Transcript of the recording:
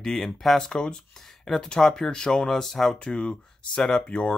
and passcodes. And at the top here, it's showing us how to set up your